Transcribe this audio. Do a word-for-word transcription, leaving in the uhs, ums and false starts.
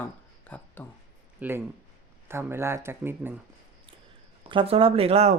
ครับต้องเร่ง ทำเวลาจากนิดหนึ่ง ครับสำหรับเลขเล่า